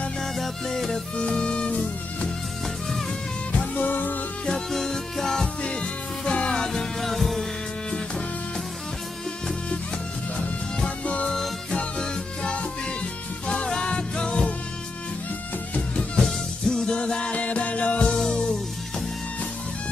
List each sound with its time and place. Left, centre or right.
0.4 s music: centre
1.1 s music: left
3.7 s music: left
4.5 s music: centre
5.6 s music: left
6.6 s music: centre
7.0 s music: centre
11.2 s music: centre
12.0 s music: left
16.2 s music: centre
16.8 s music: left
18.1 s music: centre